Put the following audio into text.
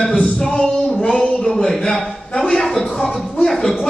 The stone rolled away. Now we have to.